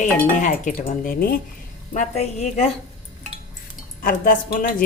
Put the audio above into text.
ಎಣ್ಣೆ ಹಾಕಿಟ್ಕೊಂಡೇನಿ. ಮತ್ತು ಈಗ ಅರ್ಧ ಸ್ಪೂನ.